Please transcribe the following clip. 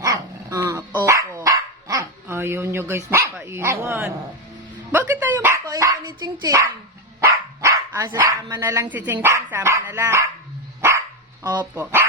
Ah, opo. Ayaw niya guys magpaiwan. Bakit tayo magpaiwan ni Ching Ching? Ah, sasama na lang si Ching Ching. Sama na lang. Opo.